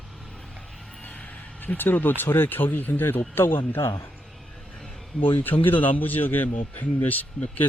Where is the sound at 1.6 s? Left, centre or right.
Left.